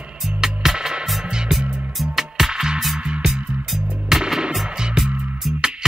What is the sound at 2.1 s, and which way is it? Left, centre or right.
Music, centre.